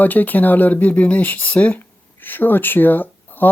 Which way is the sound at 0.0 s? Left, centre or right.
Left.